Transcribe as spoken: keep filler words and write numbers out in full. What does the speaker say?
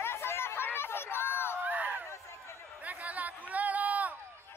¡Déjala, culero!